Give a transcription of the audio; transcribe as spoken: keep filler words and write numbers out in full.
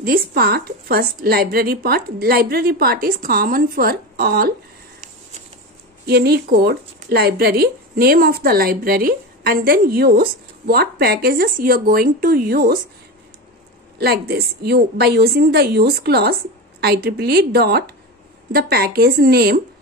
This part, first library part. Library part is common for all any code library, name of the library, and then use what packages you are going to use, like this. You by using the use clause I triple E dot the package name.